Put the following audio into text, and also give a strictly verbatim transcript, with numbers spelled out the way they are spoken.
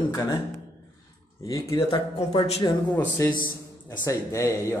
Né? E queria estar compartilhando com vocês essa ideia aí, ó.